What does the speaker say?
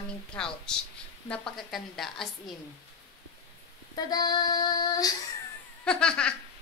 Aming couch. Napakaganda, as in. Tada!